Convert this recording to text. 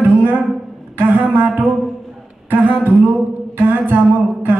ढुङ्गा, कहाँ माटो, कहाँ धुलो, कहाँ चामल, कहाँ।